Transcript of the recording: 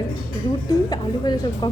রুটি, আলু ভাজা সব।